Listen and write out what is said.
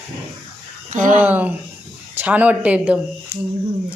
हा, छान वाटते एकदम.